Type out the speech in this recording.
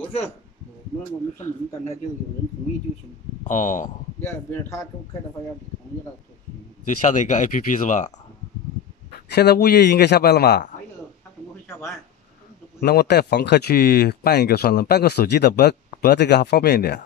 不是，我们是门岗的，就有人同意就行。哦。要比如他租客的话，要你同意了就行。就下载一个 APP 是吧？现在物业应该下班了吧？没有，他怎么会下班？那我带房客去办一个算了，办个手机的，不要这个还方便一点。